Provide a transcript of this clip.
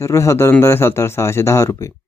सर्वसाधारण दर आहे 7610 रुपये.